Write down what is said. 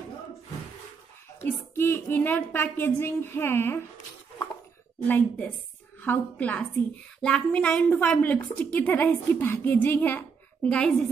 इसकी inner packaging है like this, how classy. Lakme 9 to 5 lipstick की तरह इसकी पैकेजिंग है गाइस।